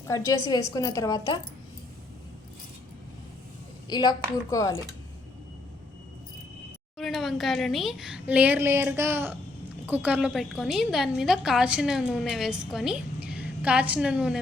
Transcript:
Cut చేసి వేసుకున్న తర్వాత ఇలా కూరుకోవాలి. కూరిన వంకాయలని లేయర్ లేయర్గా కుక్కర్లో పెట్టుకొని దాని మీద కాచిన నూనె వేసుకొని, కాచిన నూనె.